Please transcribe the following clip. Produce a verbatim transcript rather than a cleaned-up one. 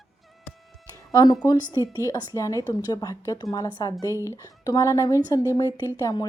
अनुकूल स्थिती असल्याने तुमचे भाग्य तुम्हाला साथ देईल. तुम्हाला नवीन संधी मिळतील. त्यामुळे.